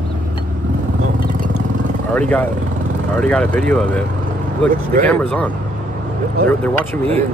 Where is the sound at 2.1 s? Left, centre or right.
Centre.